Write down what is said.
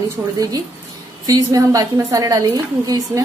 छोड़ देगी। फिर इसमें हम बाकी मसाले डालेंगे, क्योंकि इसमें।